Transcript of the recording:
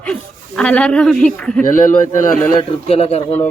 Alarm. ಎಲ್ಲೆಲ್ಲಿ ಹೋಯ್ತಾನೆ ಅಲ್ಲೆಲ್ಲ ಟ್ರಿಪ್ಗೆಲ್ಲ ಕರ್ಕೊಂಡು.